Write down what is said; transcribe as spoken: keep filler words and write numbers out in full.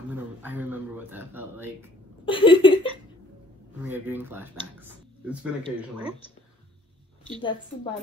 I'm gonna. I remember what that felt like. I'm getting flashbacks. It's been occasionally. That's about.